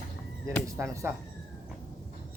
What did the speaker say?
Dire Estanza.